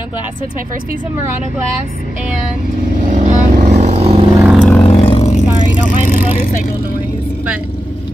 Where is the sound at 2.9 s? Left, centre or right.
Right.